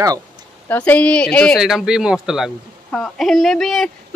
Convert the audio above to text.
ଆଉ ତ ସେଇ କିନ୍ତୁ ସେଇଟା ବି ମସ୍ତ ଲାଗୁଛି। ହଁ, ହେଲେ ବି।